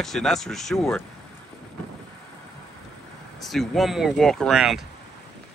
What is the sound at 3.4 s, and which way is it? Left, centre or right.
Speech, centre.